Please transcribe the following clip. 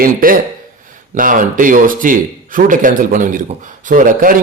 நான் வந்துட்டு யோசிச்சு ஷூட்டை கேன்சல் பண்ண வேண்டியிருக்கும். So recording.